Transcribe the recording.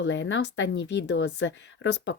Олена. Останнє відео з розпаковки.